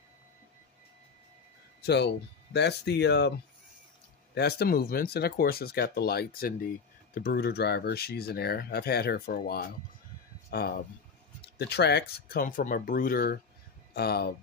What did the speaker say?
So that's the movements, and of course it's got the lights and the Brooder driver. She's in there. I've had her for a while. The tracks come from a Brooder.